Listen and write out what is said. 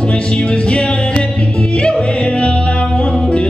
When she was yelling at me, well, I wonder.